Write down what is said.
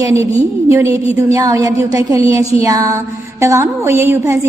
နေပြီး မြို့နေပြည်သူများကို ရန်ပြုတိုက်ခိုက်လျက်ရှိရာ ၎င်းတို့ကို အရေးယူဖမ်းဆီး